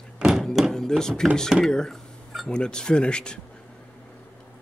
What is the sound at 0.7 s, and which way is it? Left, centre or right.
Speech, centre.